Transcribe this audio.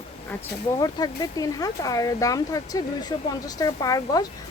আচ্ছা, বহর থাকবে 3 হাত আর দাম থাকছে 250 টাকা পার গজ।